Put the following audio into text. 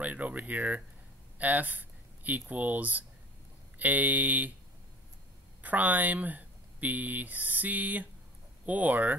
Write it over here. F equals A prime B C, or